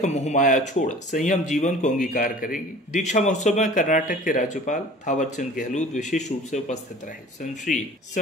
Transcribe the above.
मोहमाया छोड़ संयम जीवन को अंगीकार करेंगी। दीक्षा महोत्सव में कर्नाटक के राज्यपाल थावरचंद गहलोत विशेष रूप से उपस्थित रहे। संत श्री।